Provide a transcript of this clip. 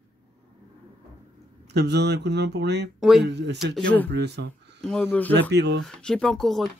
T'as besoin d'un coup de main pour lui? Oui. C'est le tien en plus. Hein. Ouais, bah, j'ai pas encore.